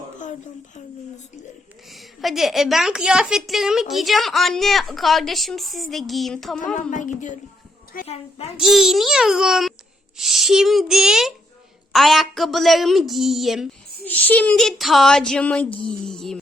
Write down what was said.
Pardon pardon, özür dilerim. Hadi ben kıyafetlerimi giyeceğim. Anne, kardeşim, siz de giyin, tamam mı? Tamam, ben gidiyorum. Ben Giyiniyorum. Şimdi ayakkabılarımı giyeyim. Şimdi tacımı giyeyim.